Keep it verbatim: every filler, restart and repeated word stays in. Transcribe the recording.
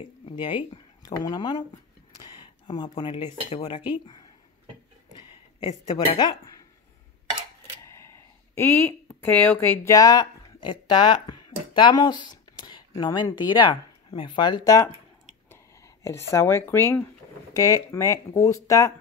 De ahí, con una mano. Vamos a ponerle este por aquí. Este por acá. Y creo que ya está, estamos. No, mentira. Me falta el sour cream que me gusta.